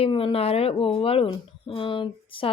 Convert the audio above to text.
नारळ ओवाळून.